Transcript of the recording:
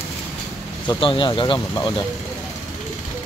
Xov tooj nyob koj mam ua ntawd.